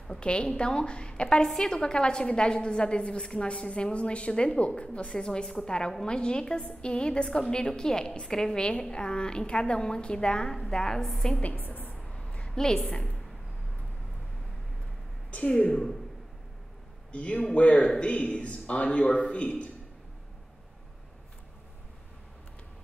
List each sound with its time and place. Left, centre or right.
0.2 s a woman's voice: centre
11.4 s a woman's voice: left
12.1 s a sound: centre
12.5 s a woman's voice: centre
12.9 s a woman's voice: centre
15.3 s a woman's voice: left
17.1 s a woman's voice: left